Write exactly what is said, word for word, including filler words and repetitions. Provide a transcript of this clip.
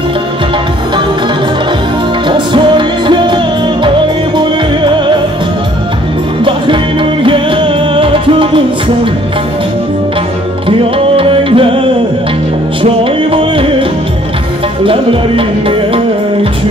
Osmoningga oy bo'lib, bahri nurga to'ldirsam, piyolangga choy bo'lib, lablaringga.